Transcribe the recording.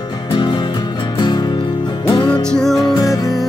I wanna tell everyone.